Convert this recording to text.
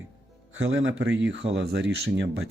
Хелена переїхала за рішенням батьків.